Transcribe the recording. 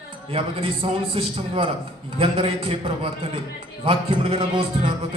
యావత్ నీ sound system ద్వారా ఎందరైతే ప్రభా తండ్రి వాక్యములు వినబోతున్నారు.